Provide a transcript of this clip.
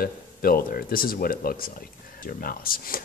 Builder. This is what it looks like, your mouse.